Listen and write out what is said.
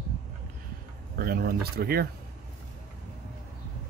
We're going to run this through here.